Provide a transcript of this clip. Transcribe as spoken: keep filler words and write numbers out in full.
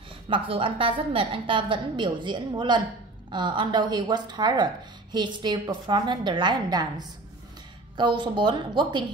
Mặc dù anh ta rất mệt, anh ta vẫn biểu diễn múa lân. Uh, although he was tired, he still performed the lion dance. Câu số bốn, working.